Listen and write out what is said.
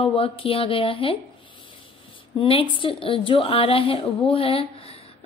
Work किया गया है। नेक्स्ट जो आ रहा है वो है।